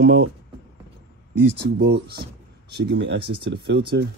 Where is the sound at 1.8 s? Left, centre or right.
Right.